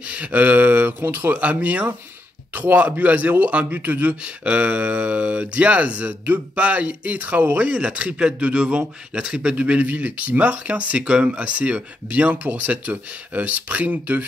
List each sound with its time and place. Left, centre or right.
0.1 s a man's voice: right